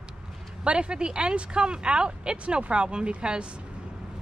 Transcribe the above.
But if the ends come out, it's no problem because